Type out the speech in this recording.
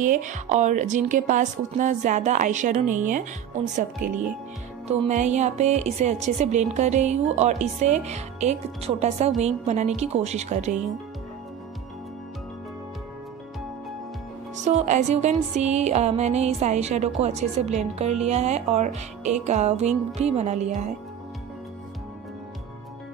और जिनके पास उतना ज़्यादा आई शेडो नहीं है उन सब के लिए। तो मैं यहाँ पे इसे अच्छे से ब्लेंड कर रही हूँ और इसे एक छोटा सा विंग बनाने की कोशिश कर रही हूँ। So as you can see, मैंने इस आई शेडो को अच्छे से ब्लेंड कर लिया है और एक विंग भी बना लिया है।